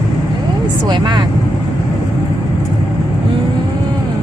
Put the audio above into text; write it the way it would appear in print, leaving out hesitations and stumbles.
สวยมาก